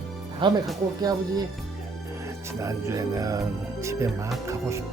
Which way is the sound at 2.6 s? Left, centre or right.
Centre.